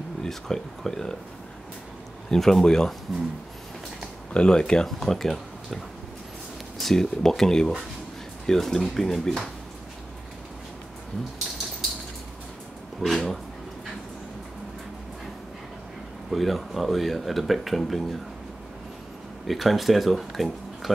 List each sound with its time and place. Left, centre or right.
0.2 s speech: centre
2.3 s speech: centre
4.3 s speech: centre
6.8 s speech: centre
13.0 s speech: centre
16.3 s speech: centre
19.4 s speech: centre